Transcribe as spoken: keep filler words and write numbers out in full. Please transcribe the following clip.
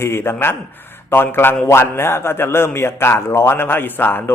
ดังนั้นตอนกลางวันนะก็จะเริ่มมีอากาศร้อนนะภาคอีสาน